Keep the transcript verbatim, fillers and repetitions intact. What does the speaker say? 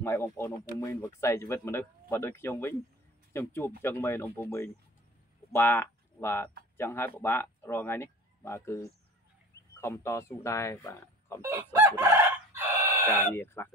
ម៉ែបងប្អូនអំពូមីង បើខ្សែជីវិតមនុស្សបើដូចខ្ញុំវិញ ខ្ញុំជួបអញ្ចឹងមែនអំពូមីង ពិបាក បាទ ចឹងហើយពិបាករាល់ថ្ងៃនេះ បាទ គឺខំតស៊ូដែរ បាទ ខំតស៊ូដែរ ការងារខ្លះ។